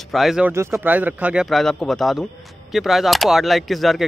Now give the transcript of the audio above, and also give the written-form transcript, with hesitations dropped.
Price है। और जो इसका प्राइस रखा गया, प्राइस आपको बता दूं कि प्राइस आपको 8,21,000 के।